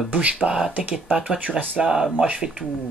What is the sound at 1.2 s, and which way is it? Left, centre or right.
Speech, right.